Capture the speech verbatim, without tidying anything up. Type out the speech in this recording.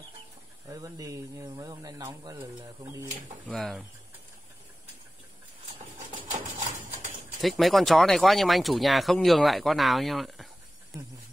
Đấy vẫn đi nhưng mấy hôm nay nóng quá là, là không đi. Vâng. Thích mấy con chó này quá nhưng mà anh chủ nhà không nhường lại con nào nha ạ.